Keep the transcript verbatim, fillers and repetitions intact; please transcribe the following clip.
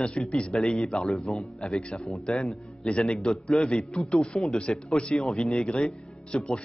Saint-Sulpice balayé par le vent avec sa fontaine, les anecdotes pleuvent et tout au fond de cet océan vinaigré se profile.